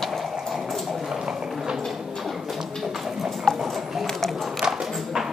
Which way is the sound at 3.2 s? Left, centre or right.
Centre.